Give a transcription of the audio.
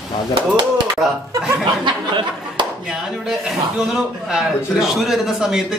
ഞാനിവിടെ എനിക്ക് തോന്നുന്നു തൃശ്ശൂർ വരുന്ന സമയത്ത്.